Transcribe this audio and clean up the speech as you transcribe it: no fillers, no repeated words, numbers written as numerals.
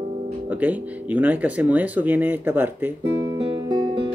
¿Ok? Y una vez que hacemos eso, viene esta parte.